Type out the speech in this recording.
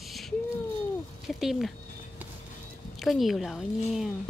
Trái tim nè. Có nhiều loại nha.